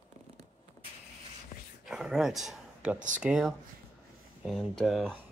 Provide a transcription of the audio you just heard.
All right, got the scale, and